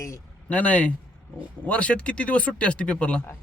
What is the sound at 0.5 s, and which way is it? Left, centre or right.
Speech, centre.